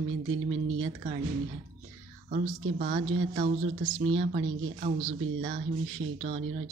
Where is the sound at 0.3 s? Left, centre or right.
Right.